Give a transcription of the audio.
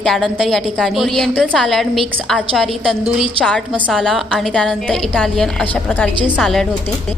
त्यानंतर या ठिकाणी oriental salad mix, आचारी, तंदुरी चाट मसाला आणि त्यानंतर इटालियन अशा प्रकारचे सॅलड होते.